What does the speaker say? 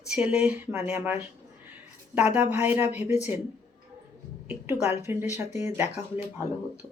ছেলে মানে আমার দাদা ভাইরা ভেবেছেন একটু গার্লফ্রেন্ডের সাথে দেখা হলে ভালো হতো।